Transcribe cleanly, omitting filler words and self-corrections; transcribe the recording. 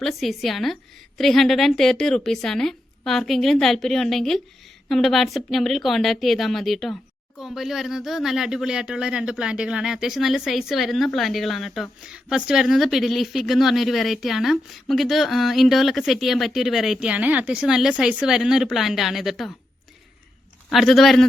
Plus CC ആണ്. 330 റുപ്പീസാണ്. അപ്പോൾ ആർക്കെങ്കിലും താല്പര്യം ഉണ്ടെങ്കിൽ നമ്മുടെ വാട്സപ്പ് നമ്പറിൽ കോൺടാക്ട് ചെയ്താൽ മതി കേട്ടോ. കോമ്പോയിൽ വരുന്നത് നല്ല അടിപൊളിയായിട്ടുള്ള രണ്ട് പ്ലാന്റുകളാണ്. അത്യാവശ്യം നല്ല സൈസ് വരുന്ന പ്ലാന്റുകളാണ് കേട്ടോ. ഫസ്റ്റ് വരുന്നത് പിഡിലി ഫിഗ് എന്ന് പറഞ്ഞൊരു വെറൈറ്റിയാണ്. നമുക്കിത് ഇൻഡോറിലൊക്കെ സെറ്റ് ചെയ്യാൻ പറ്റിയ ഒരു വെറൈറ്റിയാണ്. അത്യാവശ്യം നല്ല സൈസ് വരുന്ന ഒരു പ്ലാന്റ് ആണ് ഇത് കേട്ടോ. അടുത്തത് വരുന്നത്.